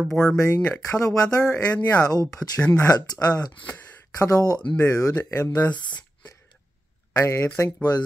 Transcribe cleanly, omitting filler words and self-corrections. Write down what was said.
Warming cuddle weather, and yeah, it'll put you in that cuddle mood. And this, I think, was